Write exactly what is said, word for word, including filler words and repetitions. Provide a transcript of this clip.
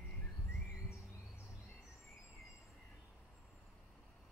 (no speech)